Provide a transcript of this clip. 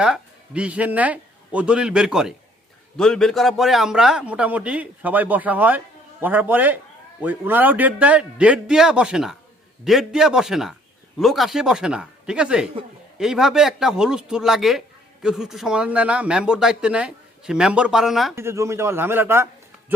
Decision নেয় ও দলিল বের করে। দলিল বের করার পরে আমরা মোটামুটি সবাই বসা হয়। বসার পরে ওই ওনারাও ডেট দেয়, ডেট দিয়ে বসে না, ডেট দিয়ে বসে না, লোক আসে বসে না, ঠিক আছে। এইভাবে একটা হলুস্থুর লাগে, কেউ সুষ্ঠু সমাধান দেয় না, মেম্বার দায়িত্বে নেয়, সে মেম্বার পারে না। যে জমি জমার ঝামেলাটা।